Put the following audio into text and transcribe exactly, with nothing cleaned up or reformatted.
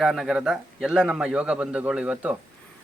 ನಗರದ ಎಲ್ಲ ನಮ್ಮ ಯೋಗ ಬಂಧುಗಳು ಇವತ್ತು.